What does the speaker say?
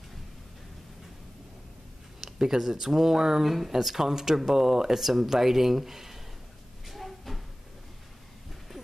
Because it's warm, it's comfortable, it's inviting.